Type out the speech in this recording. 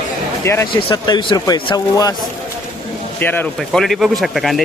1327 रुपये, 13.25 रुपये. क्वालिटी बघू शकता कांदे.